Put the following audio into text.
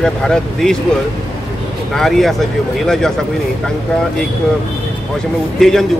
भारत देशभर नारी आसा, ज्यो महिला ज्यो आसा पळय न्ही, तांकां एक अशें म्हणून उत्तेजन दिवपा.